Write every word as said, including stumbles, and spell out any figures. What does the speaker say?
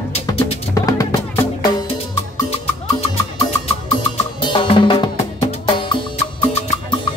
(no speech)